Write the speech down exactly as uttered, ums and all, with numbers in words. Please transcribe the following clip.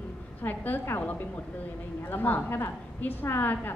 character เก่าเราไปหมดเลยอะไรอย่างเงี้ยแล้วมองแค่แบบพิชากับ